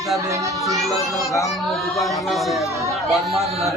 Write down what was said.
બેનનું શુભ લગ્ન ગામ મોઢુકા નિવાસી પરમાર.